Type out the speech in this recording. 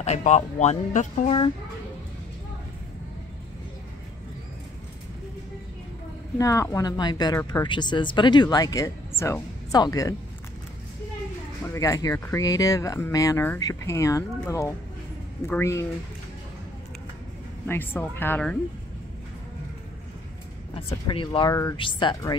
I bought one before. Not one of my better purchases, but I do like it, so it's all good. What do we got here? Creative Manor, Japan. Little green, nice little pattern. That's a pretty large set right